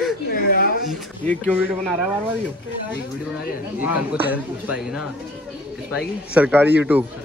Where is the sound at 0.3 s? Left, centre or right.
Left.